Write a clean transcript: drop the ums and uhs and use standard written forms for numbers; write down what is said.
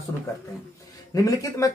शुरू करते हैं। निम्नलिखित में।